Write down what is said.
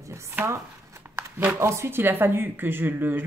Dire ça. Donc ensuite, il a fallu que je le